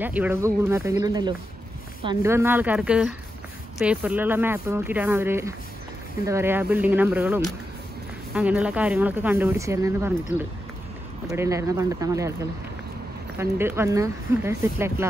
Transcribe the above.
ഇവിടെ ഗൂഗിൾ മാപ്പെങ്കിലും ഉണ്ടല്ലോ. പണ്ട് വന്ന ആൾക്കാർക്ക് പേപ്പറിലുള്ള മാപ്പ് നോക്കിയിട്ടാണ് അവർ എന്താ പറയുക ബിൽഡിംഗ് നമ്പറുകളും അങ്ങനെയുള്ള കാര്യങ്ങളൊക്കെ കണ്ടുപിടിച്ചിരുന്നതെന്ന് പറഞ്ഞിട്ടുണ്ട്. അവിടെ ഉണ്ടായിരുന്ന പണ്ടത്തെ മലയാളികൾ, പണ്ട് വന്ന് ഇവിടെ സെറ്റിലായിട്ടുള്ള.